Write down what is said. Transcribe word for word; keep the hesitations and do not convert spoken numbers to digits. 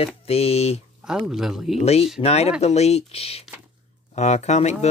The Oh, the Leech? Le- Night of the Leech uh, comic book.